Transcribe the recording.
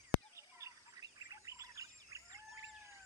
(no speech)